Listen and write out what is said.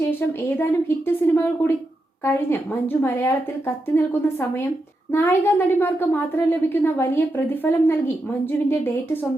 ശേഷം ഏതാനും ഹിറ്റ് സിനിമകൾ കൂടി കഴിഞ്ഞ് മഞ്ജു മലയാളത്തിൽ കത്തി നിൽക്കുന്ന സമയം. നായിക നടിമാർക്ക് മാത്രം ലഭിക്കുന്ന വലിയ പ്രതിഫലം നൽകി മഞ്ജുവിന്റെ ഡേറ്റ്.